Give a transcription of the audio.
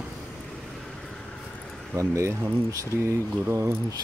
Vandeham Shri Guru.